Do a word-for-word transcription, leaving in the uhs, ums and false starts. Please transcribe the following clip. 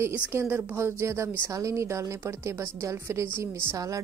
इसके अंदर बहुत ज़्यादा मसाले नहीं डालने पड़ते, बस जलफ्रेजी मसाला।